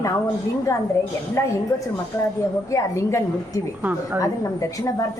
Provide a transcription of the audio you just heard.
ನಾವೊಂದು ಲಿಂಗ ಅಂದ್ರೆ ಎಲ್ಲ ಹೆಂಗಸರು ಮಕ್ಕಳಾದಿ ಹೋಗಿ ಆ ಲಿಂಗನ ಮುಟ್ತೀವಿ. ಆದ್ರೆ ನಮ್ಮ ದಕ್ಷಿಣ ಭಾರತ.